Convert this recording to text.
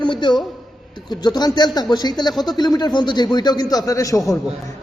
মধ্যেও যতক্ষণ তেল থাকবো সেই তেলে কত কিলোমিটার পর্যন্ত যাইব এটাও কিন্তু আপনারা শো করবো।